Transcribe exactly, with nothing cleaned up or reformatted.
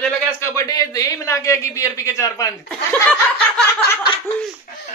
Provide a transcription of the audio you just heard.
मुझे लगा इसका बर्थडे यही मना के कि बियर पी के चार पांच।